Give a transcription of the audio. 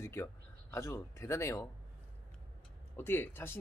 드릴게요. 아주 대단해요. 어떻게 자신